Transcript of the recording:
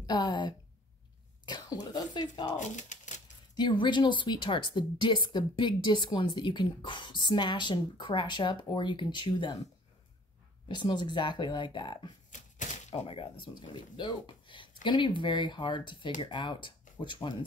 What are those things called? The original SweeTarts, the disc, the big disc ones that you can smash and crash up, or you can chew them. It smells exactly like that. Oh my God, this one's gonna be dope. It's gonna be very hard to figure out which ones